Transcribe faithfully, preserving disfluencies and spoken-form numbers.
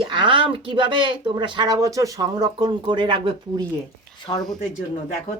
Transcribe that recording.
আম কিভাবে তোমরা সারা বছর সংরক্ষণ করে রাখবে পুড়িয়ে শরবতের জন্য, দেখো।